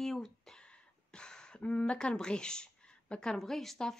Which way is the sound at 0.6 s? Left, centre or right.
Centre.